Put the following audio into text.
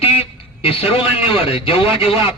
हे सर्व मान्यवर जेव्हा जेव्हा.